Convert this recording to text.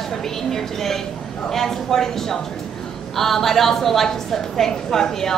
For being here today and supporting the shelter. I'd also like to thank the Karpiel